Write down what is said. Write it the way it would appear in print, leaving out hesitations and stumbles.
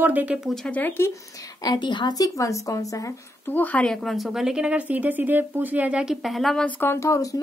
दे के पूछा जाए कि ऐतिहासिक वंश कौन सा है तो वो हर्यक वंश होगा। लेकिन अगर सीधे सीधे पूछ लिया जाए कि पहला वंश कौन था और उसमें